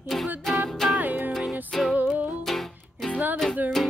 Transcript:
He put that fire in your soul. His love is the reason.